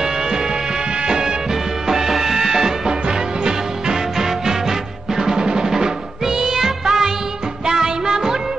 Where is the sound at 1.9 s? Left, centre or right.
Centre.